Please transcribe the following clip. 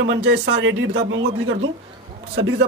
मन चाहे सारे रेट नहीं बता पाऊंगा, क्लिक कर दूँ सभी के।